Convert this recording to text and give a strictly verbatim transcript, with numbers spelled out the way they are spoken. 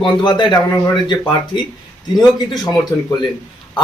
Bandyopadhyay diamond হারবারের যে প্রার্থী, তিনিও কিন্তু সমর্থন করলেন।